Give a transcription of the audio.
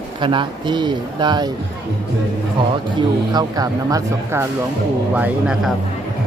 คณะที่ได้ ขอคิวเข้ากราบนมัสการหลวงปู่ไว้นะครับ